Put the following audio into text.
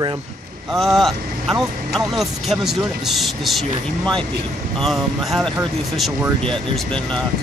I don't know if Kevin's doing it this year. He might be. I haven't heard the official word yet. There's been a